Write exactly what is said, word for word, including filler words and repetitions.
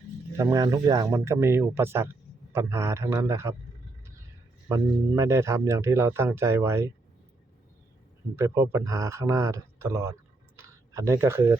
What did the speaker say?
ทำงานทุกอย่างมันก็มีอุปสรรคปัญหาทั้งนั้นแหละครับ มันไม่ได้ทำอย่างที่เราตั้งใจไว้ มันไปพบปัญหาข้างหน้าตลอด อันนี้ก็คือ